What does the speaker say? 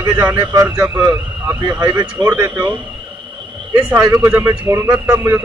आगे जाने पर जब आप ये हाईवे छोड़ देते हो, इस हाईवे को जब मैं छोड़ूंगा तब मुझे।